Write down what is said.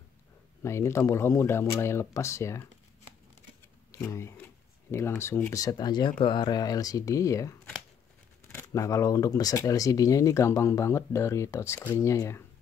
Nah, ini tombol home udah mulai lepas ya. Nah, ini langsung beset aja ke area LCD ya. Nah, kalau untuk beset LCD-nya ini gampang banget dari touchscreen-nya ya.